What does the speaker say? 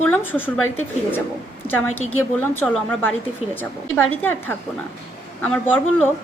করলাম শ্বশুর বাড়িতে ফিরে যাব। জামাইকে গিয়ে বললাম, চলো আমরা বাড়িতে ফিরে যাব, এই বাড়িতে আর থাকবো না। আমার বর বলল,